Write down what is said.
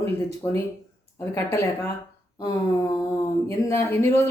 తెచ్చుకొని అవి కట్టలేక ఎన్ని రోజులు.